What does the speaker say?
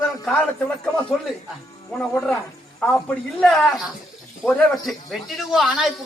காரணத்தை விளக்கமா சொல்லு, உன்னை விடுறேன். அப்படி இல்ல ஒரே வெட்டு. வெட்டிடுவோம். ஆனா இப்ப.